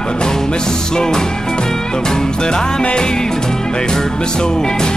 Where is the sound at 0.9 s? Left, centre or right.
Left.